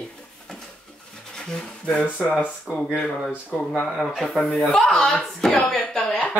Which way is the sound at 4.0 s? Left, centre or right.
Centre.